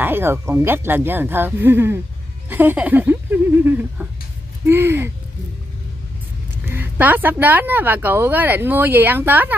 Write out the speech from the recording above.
Rồi còn ghét lần cho thơm. Tết sắp đến á, bà cụ có định mua gì ăn Tết?